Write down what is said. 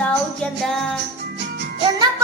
Olganda. Yana.